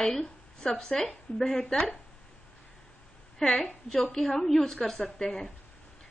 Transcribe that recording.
सबसे बेहतर है जो कि हम यूज कर सकते हैं।